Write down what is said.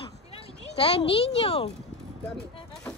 ¡Qué niño!